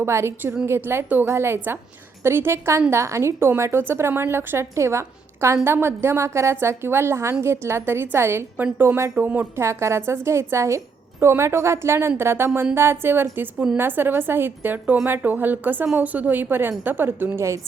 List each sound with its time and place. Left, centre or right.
0.0 s a woman's voice: right
9.1 s a woman's voice: right
9.6 s a woman's voice: right